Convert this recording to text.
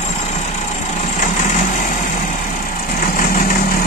(no speech)